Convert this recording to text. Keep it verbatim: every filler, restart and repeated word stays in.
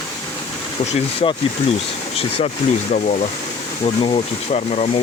По шістдесят і плюс, шістдесят плюс давала в одного тут фермера.